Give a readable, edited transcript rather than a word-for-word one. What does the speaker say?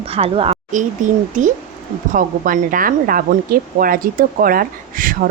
ভালো। এই দিনটি ভগবান রাম রাবণকে পরাজিত করার।